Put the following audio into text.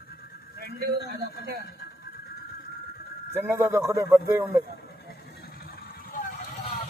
రెండు, అదొకటే ఉంది. చిన్నది అది ఒకటే, పెద్దవి ఉండవు.